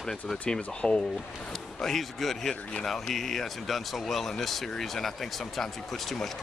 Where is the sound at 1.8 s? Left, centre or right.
Centre.